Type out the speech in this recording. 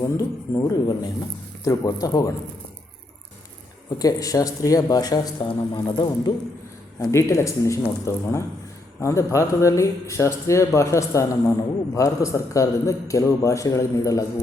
100 ವಿವರಣೆಯನ್ನು ತಿಳ್ಕೊಳ್ತಾ ಹೋಗೋಣ. ಓಕೆ, ಶಾಸ್ತ್ರೀಯ ಭಾಷಾ ಸ್ಥಾನಮಾನದ ಒಂದು ಡೀಟೇಲ್ ಎಕ್ಸ್ಪ್ಲನೇಷನ್ ನೋಡ್ತಾ ಹೋಗೋಣ. ಅಂದರೆ ಭಾರತದಲ್ಲಿ ಶಾಸ್ತ್ರೀಯ ಭಾಷಾ ಸ್ಥಾನಮಾನವು ಭಾರತ ಸರ್ಕಾರದಿಂದ ಕೆಲವು ಭಾಷೆಗಳಿಗೆ ನೀಡಲಾಗುವ.